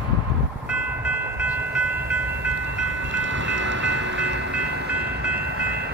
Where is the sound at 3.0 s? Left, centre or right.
Right.